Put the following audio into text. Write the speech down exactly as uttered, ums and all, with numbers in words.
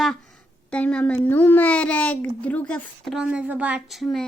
Tutaj mamy numerek, drugą stronę zobaczmy.